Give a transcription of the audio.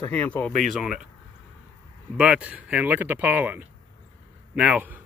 A handful of bees on it. And look at the pollen. Now,